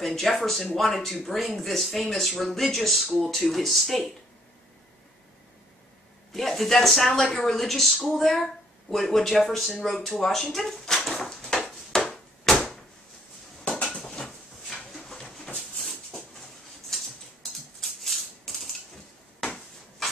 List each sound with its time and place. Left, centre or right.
0.0 s speech: centre
6.3 s speech: centre
11.1 s a sound: centre
12.5 s door: centre
13.7 s dishes: left
15.0 s a sound: centre
15.8 s maraca: centre